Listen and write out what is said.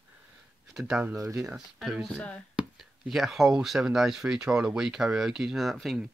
You have to download it. That's poo, isn't it? You get a whole 7 days free trial of WeKaraoke. You know that thing?